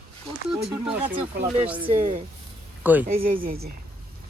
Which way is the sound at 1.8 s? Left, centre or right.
Centre.